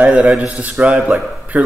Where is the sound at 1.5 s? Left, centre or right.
Right.